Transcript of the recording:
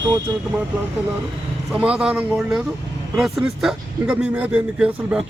వచ్చినట్టు మాట్లాడుతున్నారు. సమాధానం కూడా లేదు. ప్రశ్నిస్తే ఇంకా మీ మీద ఎన్ని కేసులు పెట్ట.